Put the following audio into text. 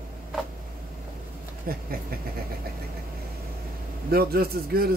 Built just as good